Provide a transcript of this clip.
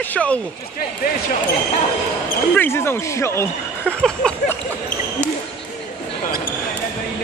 Shuttle. Just get their shuttle. He brings his own shuttle.